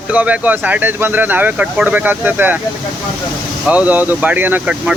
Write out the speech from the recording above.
ಇಟ್ಕೋಬೇಕು, ಶಾರ್ಟೇಜ್ ಬಂದ್ರೆ ನಾವೇ ಕಟ್ಕೊಡ್ಬೇಕಾಗ್ತತೆ. ಹೌದು ಹೌದು, ಬಾಡಿಗೆನ ಕಟ್.